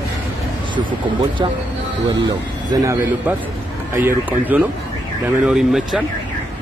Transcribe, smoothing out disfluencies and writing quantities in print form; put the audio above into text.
ሹፉ ኮምቦልቻ ወሎ ዘና በሉባት። አየሩ ቆንጆ ነው፣ ለመኖር ይመቻል።